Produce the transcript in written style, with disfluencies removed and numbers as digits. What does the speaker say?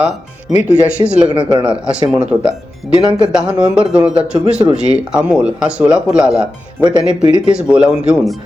मी तुझ्याशीच लग्न करणार असे म्हणत होता. दिनांक 10 नोव्हेंबर 2024 रोजी अमोल हा सोलापूरला आला व त्याने पीडितेस बोलावून घेऊन.